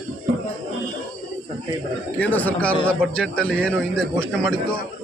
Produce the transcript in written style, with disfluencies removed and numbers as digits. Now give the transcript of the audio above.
ಕೇಂದ್ರ ಸರ್ಕಾರದ ಬಡ್ಜೆಟ್ಟಲ್ಲಿ ಏನು ಹಿಂದೆ ಘೋಷಣೆ ಮಾಡಿತ್ತು.